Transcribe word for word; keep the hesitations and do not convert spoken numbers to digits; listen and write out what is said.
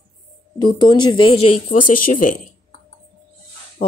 Do tom de verde aí que vocês tiverem.